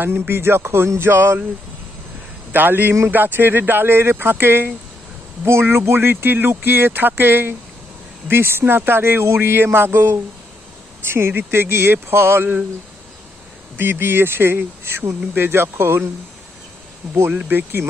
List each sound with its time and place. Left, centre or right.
0.3 s speech: right
2.5 s speech: right
13.7 s speech: right
17.5 s speech: right